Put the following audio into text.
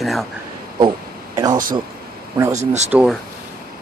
Out. Oh, and also, when I was in the store,